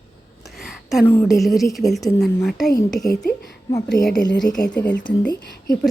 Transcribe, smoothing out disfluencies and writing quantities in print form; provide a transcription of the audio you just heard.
తను డెలివరీకి వెళ్తుందన్నమాట ఇంటికైతే. మా ప్రియ డెలివరీకి అయితే వెళ్తుంది ఇప్పుడు.